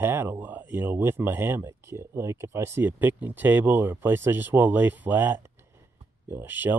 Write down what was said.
Had a lot, you know, with my hammock kit. Like if I see a picnic table or a place I just want to lay flat, you know, a shelter.